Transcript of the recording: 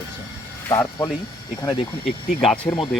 তার ফলেই এখানে দেখুন একটি গাছের মধ্যে।